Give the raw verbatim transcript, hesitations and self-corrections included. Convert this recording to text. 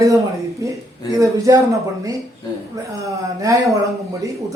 கடிதம் அனுப்பி இதை விசாரணை பண்ணி ஆஹ், நியாயம் வழங்கும்படி.